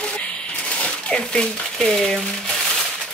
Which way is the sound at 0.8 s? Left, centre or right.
Centre.